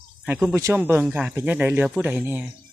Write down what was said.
ให้คุณผู้ชมเบิ่งค่ะ เป็นจังไดเหลือผู้ใดแน่